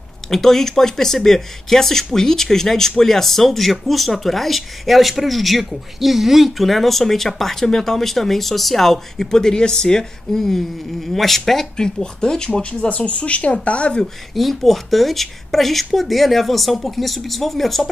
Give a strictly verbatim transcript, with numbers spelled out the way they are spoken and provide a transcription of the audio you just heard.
Então a gente pode perceber que essas políticas, né, de espoliação dos recursos naturais, elas prejudicam e muito, né, não somente a parte ambiental, mas também social. E poderia ser um, um aspecto importante, uma utilização sustentável e importante para a gente poder, né, avançar um pouquinho nesse subdesenvolvimento. Só